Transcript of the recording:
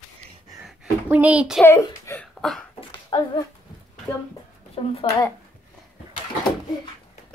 We need to. Oh, Oliver, jump for it.